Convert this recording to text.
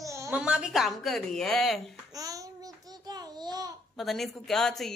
मम्मा भी काम कर रही है। पता नहीं इसको क्या चाहिए।